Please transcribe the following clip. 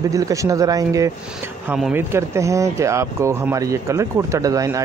भी दिलकश नज़र आएंगे। हम उम्मीद करते हैं कि आपको हमारी ये कलर कुर्ता डिज़ाइन।